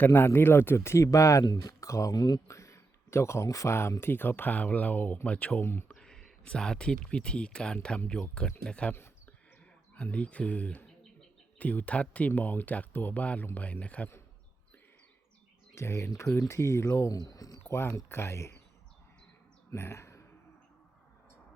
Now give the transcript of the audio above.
ขณะนี้เราจุดที่บ้านของ เจ้าของฟาร์มที่เขาพาเรามาชม สาธิตวิธีการทำโยเกิร์ตนะครับ อันนี้คือ ทิวทัศน์ที่มองจากตัวบ้านลงไปนะครับ จะเห็นพื้นที่โล่งกว้างไกล นะ